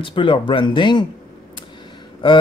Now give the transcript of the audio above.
Petit peu leur branding.